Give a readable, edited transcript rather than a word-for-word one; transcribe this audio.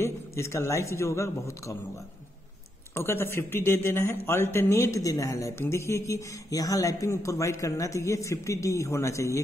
इसका लाइफ जो होगा बहुत कम होगा। ओके, तो 50 डे देना है, अल्टरनेट देना है लैपिंग। देखिए कि यहाँ लैपिंग प्रोवाइड करना है तो ये 50 डी होना चाहिए।